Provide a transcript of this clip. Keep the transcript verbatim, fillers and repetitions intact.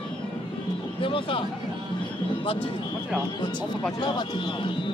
山本さん、バッチリ。バッチリ。バッチリ。バッチリ。バッチリ。